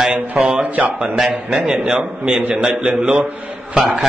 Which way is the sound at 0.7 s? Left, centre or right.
Right.